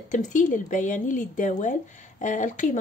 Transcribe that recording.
التمثيل البياني للدوال القيمة.